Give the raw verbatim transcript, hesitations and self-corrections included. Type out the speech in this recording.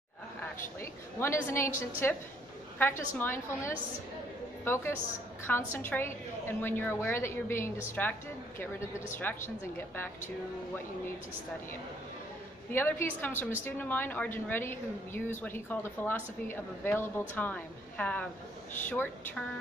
Actually. One is an ancient tip. Practice mindfulness, focus, concentrate, and when you're aware that you're being distracted, get rid of the distractions and get back to what you need to study. The other piece comes from a student of mine, Arjun Reddy, who used what he called a philosophy of available time. Have short-term